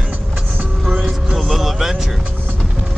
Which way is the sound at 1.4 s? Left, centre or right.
Centre.